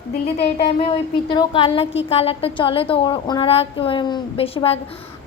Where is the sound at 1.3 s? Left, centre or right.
Left.